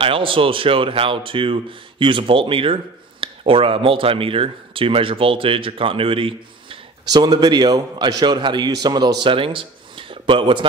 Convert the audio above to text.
I also showed how to use a voltmeter or a multimeter to measure voltage or continuity. So in the video, I showed how to use some of those settings, but what's